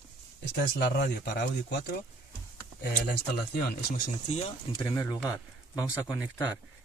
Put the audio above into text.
Esta es la radio para Audi 4. La instalación es muy sencilla. En primer lugar, vamos a conectar.